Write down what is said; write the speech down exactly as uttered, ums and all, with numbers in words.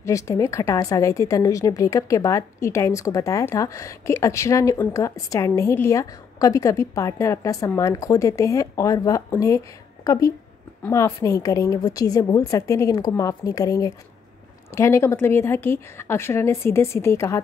रिश्ते में खटास आ गई थी। तनुज ने ब्रेकअप के बाद ई टाइम्स को बताया था कि अक्षरा ने उनका स्टैंड नहीं लिया। कभी कभी पार्टनर अपना सम्मान खो देते हैं और वह उन्हें कभी माफ़ नहीं करेंगे। वो चीज़ें भूल सकते हैं लेकिन उनको माफ़ नहीं करेंगे। कहने का मतलब ये था कि अक्षरा ने सीधे सीधे कहा।